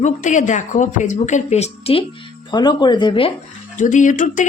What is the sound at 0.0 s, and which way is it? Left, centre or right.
A woman's voice, left.